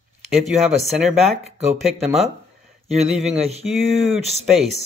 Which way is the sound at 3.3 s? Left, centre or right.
Centre.